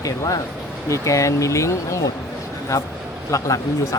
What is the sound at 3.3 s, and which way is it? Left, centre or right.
Speech, left.